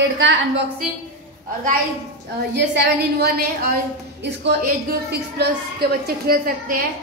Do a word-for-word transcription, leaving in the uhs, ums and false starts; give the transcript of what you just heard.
का अनबॉक्सिंग। और गाइस ये seven in one है और इसको age group six plus के बच्चे खेल सकते हैं।